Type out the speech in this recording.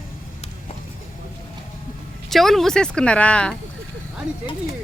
చెవులు మూసేసుకున్నారా?